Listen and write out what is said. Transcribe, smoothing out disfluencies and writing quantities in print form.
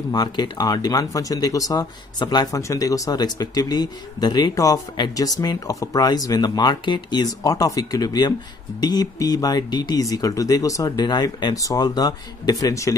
Market demand function दिएको छ, supply function दिएको छ respectively. The rate of adjustment of a price when the market is out of equilibrium, dp by dt is equal to दिएको छ। Derive and solve the differential.